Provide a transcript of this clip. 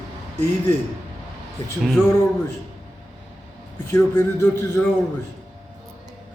İyiydi. Geçim zor olmuş. Bir kilo peynir 400 lira olmuş.